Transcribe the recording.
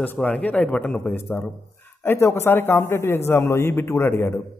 చేసుకోవడానికి right button ఉపయోగిస్తారు. అయితే ఒకసారి కాంపిటేటివ్ ఎగ్జామ్లో ఈ బిట్ కూడా అడిగాడు.